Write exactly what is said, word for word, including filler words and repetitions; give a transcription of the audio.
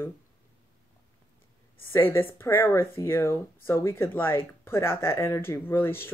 say this prayer with you so we could like put out that energy really strong.